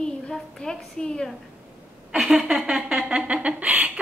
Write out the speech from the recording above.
You have tax here.